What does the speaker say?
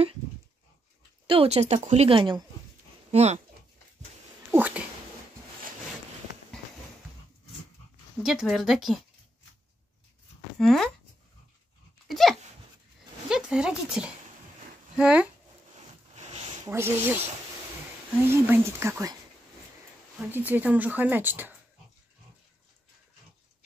Кто вот сейчас так хулиганил? А. Ух ты! Где твои родаки? М? Где? Где твои родители? А? Ой-ой-ой. Ой, бандит какой. Родители там уже хомячат.